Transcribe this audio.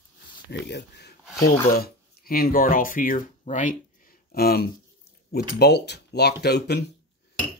There you go. Pull the handguard off here, right? With the bolt locked open.